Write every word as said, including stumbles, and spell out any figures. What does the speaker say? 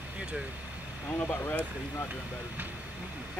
YouTube. I don't know about Russ, but he's not doing better than you.